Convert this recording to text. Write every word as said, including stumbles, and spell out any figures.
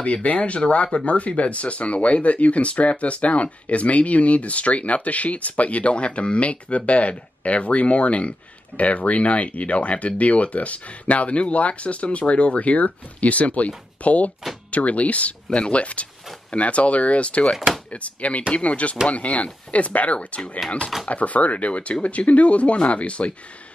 The advantage of the Rockwood Murphy bed system, the way that you can strap this down, is maybe you need to straighten up the sheets, but you don't have to make the bed every morning, every night. You don't have to deal with this. Now, the new lock system's right over here. You simply pull to release, then lift. And that's all there is to it. It's, I mean, even with just one hand, it's better with two hands. I prefer to do it with two, but you can do it with one, obviously.